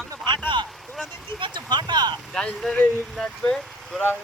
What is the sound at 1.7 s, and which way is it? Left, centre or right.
Speech, right.